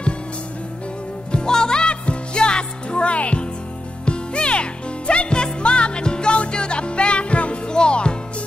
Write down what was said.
Well, that's just great. Here, take this mop and go do the bathroom floor.